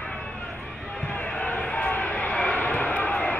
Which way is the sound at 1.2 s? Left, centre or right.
Left.